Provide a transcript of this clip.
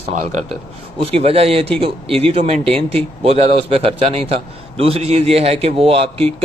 इस्तेमाल करते थे। उसकी वजह ये थी कि easy to maintain थी, बहुत ज़्यादा उस पर ख़र्चा नहीं था। दूसरी चीज़ ये है कि वो आपकी।